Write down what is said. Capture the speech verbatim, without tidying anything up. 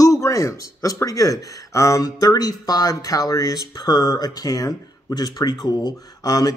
Two grams. That's pretty good. Um, thirty-five calories per a can, which is pretty cool. Um, it